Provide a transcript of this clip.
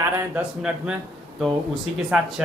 आ रहे हैं 10 मिनट में, तो उसी के साथ।